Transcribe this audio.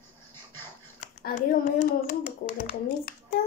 Aquí lo mismo un poco de comida.